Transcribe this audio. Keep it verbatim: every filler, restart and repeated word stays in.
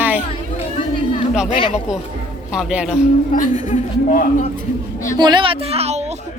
ร้องเพลงเดี๋ยวบอกกูหอบแดกเหรอ หูเลยว่าเท่า